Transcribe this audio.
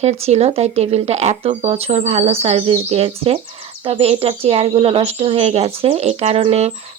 ছিল, তাই টেবিলটা এত বছর ভালো সার্ভিস দিয়েছে। তবে এটা চেয়ারগুলো নষ্ট হয়ে গেছে, এই কারণে।